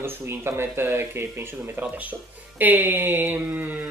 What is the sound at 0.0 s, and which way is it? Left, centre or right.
Speech, right.